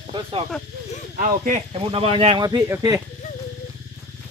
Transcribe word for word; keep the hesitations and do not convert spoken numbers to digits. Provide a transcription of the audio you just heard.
ทดสอบ เอาโอเคสมมุติเอาบอลยางมาพี่โอเค.